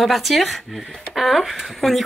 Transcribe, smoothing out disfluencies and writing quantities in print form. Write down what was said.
Repartir? Hein? On y